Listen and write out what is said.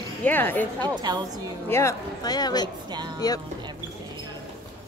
Yeah, it helps. It tells you. Yep, I have it. Breaks down everything.